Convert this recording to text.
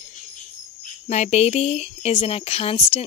My baby is in a constant